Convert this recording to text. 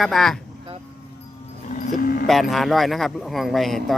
ครับ ครับ 18,500นะครับห้องไว้ให้ต่อ